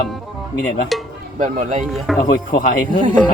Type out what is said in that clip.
มีเน็ตปะ แบตหมดแล้วไอ้เหี้ย โอ้ยควายเฮ้ย